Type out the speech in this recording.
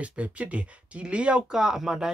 ပဲဖြစ်တယ်။ဒီ၄ယောက်ကအမှန်တိုင်